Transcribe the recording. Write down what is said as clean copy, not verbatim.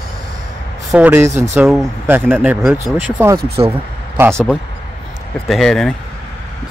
40s and so back in that neighborhood. So we should find some silver, possibly, if they had any.